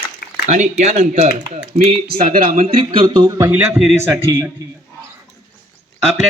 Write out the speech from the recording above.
आणि यानंतर मी सादर आमंत्रित करतो पहिल्या फेरीसाठी आपल्या.